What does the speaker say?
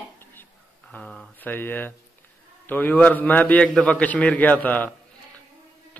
हाँ सही है। तो व्यूअर्स, मैं भी एक दफ़ा कश्मीर गया था।